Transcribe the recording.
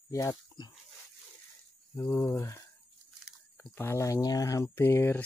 Lihat. Kepalanya hampir